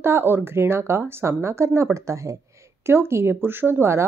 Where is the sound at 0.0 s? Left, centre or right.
Right.